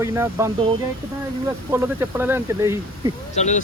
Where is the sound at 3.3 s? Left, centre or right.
Left.